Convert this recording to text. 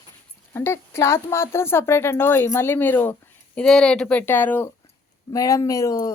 అంటే క్లాత్ మాత్రం సపరేట్ అండి. ఓయ్, మళ్ళీ మీరు ఇదే రేటు పెట్టారు మేడం మీరు.